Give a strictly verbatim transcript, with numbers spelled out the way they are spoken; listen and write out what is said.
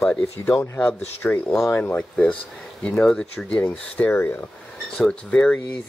But if you don't have the straight line like this, you know that you're getting stereo. So it's very easy.